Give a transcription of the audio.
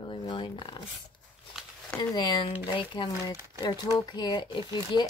Really, really nice. And then they come with their toolkit. If you get